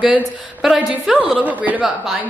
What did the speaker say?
Goods, but I do feel a little bit weird about buying